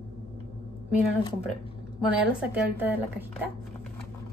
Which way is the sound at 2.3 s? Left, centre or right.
Centre.